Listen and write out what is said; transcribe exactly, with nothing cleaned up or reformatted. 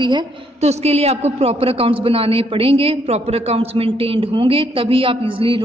है, तो उसके लिए आपको प्रॉपर अकाउंट्स बनाने पड़ेंगे, proper accounts maintained होंगे, तभी आप इजीली।